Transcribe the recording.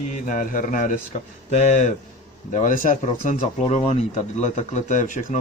Nádherná deska. To je 90% zaplodovaný, tadyhle takhle to je všechno.